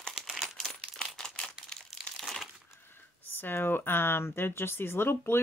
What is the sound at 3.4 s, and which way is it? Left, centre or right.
Speech, left.